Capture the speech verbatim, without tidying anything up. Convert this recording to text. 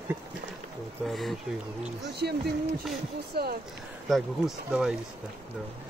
Хороший гус. Зачем ты мучаешь гуса? Так, гус, давай иди сюда. Давай.